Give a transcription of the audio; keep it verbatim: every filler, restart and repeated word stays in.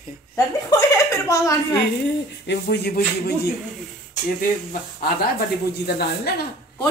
डरदी कोई मेरे पास आनी। ए, ए, बुजी बुजी बुजी, ये ते आदा बड्डी बुजी दा नाम लैना।